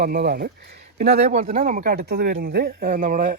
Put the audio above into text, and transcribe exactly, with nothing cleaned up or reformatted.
വന്നതാണ്. പിന്നെ അതേപോലെ തന്നെ നമുക്ക് അടുത്തത് വരുന്നത് ആ, നമ്മുടെ.